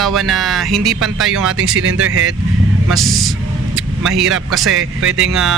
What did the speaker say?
Na hindi pantay yung ating cylinder head, mas mahirap kasi pwedeng